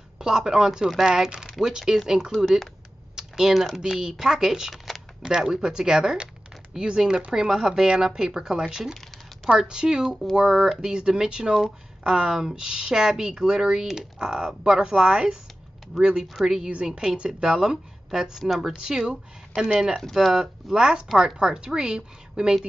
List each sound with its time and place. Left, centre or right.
0.2 s speech: centre
3.2 s typing: centre
3.5 s speech: centre
3.8 s speech: centre
5.2 s speech: centre